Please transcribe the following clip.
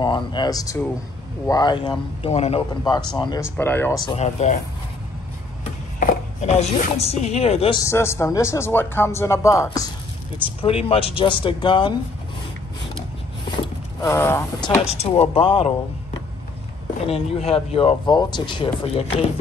On as to why I'm doing an open box on this, but I also have that. And as you can see here, this system, this is what comes in a box. It's pretty much just a gun attached to a bottle, and then you have your voltage here for your kVA.